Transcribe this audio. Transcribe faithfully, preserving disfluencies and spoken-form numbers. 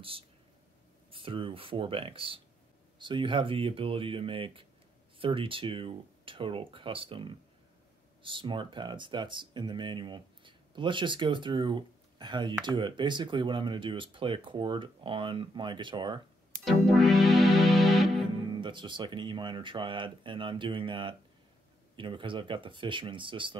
Through four banks. So you have the ability to make thirty-two total custom SmartPads. That's in the manual. But let's just go through how you do it. Basically what I'm gonna do is play a chord on my guitar. And that's just like an E minor triad. And I'm doing that, you know, because I've got the Fishman system.